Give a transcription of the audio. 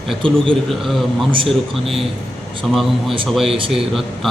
এত লোকের মানুষের ওখানে সমাগম হয়, সবাই এসে রথ।